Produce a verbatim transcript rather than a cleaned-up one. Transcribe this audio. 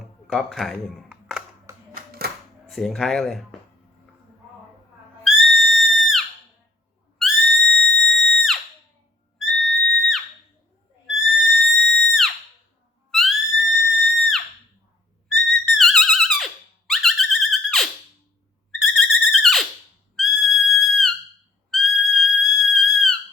ก๊อปขายอยู่ เสียงคล้ายกันเลย